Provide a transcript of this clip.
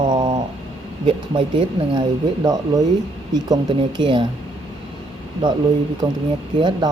វគ្គថ្មីទៀតហ្នឹងហើយវគ្គដកលុយពីកុងធនាគារដកលុយពីកុងធនាគារ។